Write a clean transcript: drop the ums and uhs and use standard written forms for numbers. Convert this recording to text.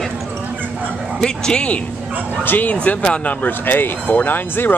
Meet Gene. Gene's impound number is A490.